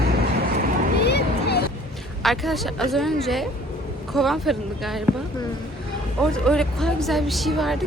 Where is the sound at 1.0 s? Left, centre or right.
Left.